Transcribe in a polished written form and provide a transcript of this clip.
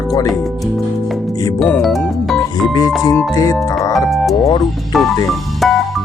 করে এবং ভেবে চিন্তে তারপর উত্তর দেন।